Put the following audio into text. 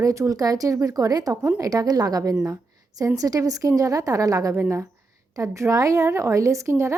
চুলকায়, চিরবির করে, তখন এটাকে লাগাবেন না। সেন্সিটিভ স্কিন যারা তারা লাগাবেন না। তা ড্রাই আর অয়েলি স্কিন যারা।